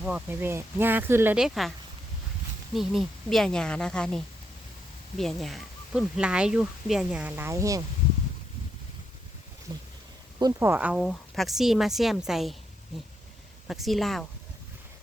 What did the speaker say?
วอแพแว่หญ้าขึ้นแล้วเด้ค่ะ นี่นี่เบี้ยหญ้านะคะ นี่ เบี้ยหญ้าพุ่นหลายอยู่เบี้ยหญ้าหลายแห้ง นี่ คุณพ่อเอาผักซี่มาแซมใส่นี่ ผักซี่ลาว